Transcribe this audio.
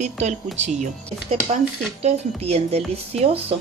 El cuchillo. Este pancito es bien delicioso.